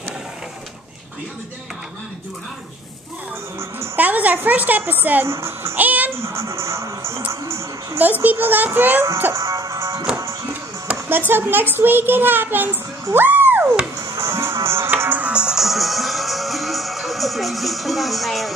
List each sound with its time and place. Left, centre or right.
3.9 s a woman's voice: right
5.2 s speech: right
5.8 s music: right
6.1 s music: right
7.4 s a woman's voice: right
8.0 s a child's voice: right
9.3 s music: right
10.1 s music: right
11.1 s a child's voice: right
13.1 s a sound: right
14.0 s music: right
15.0 s music: right
15.3 s music: centre
15.6 s music: centre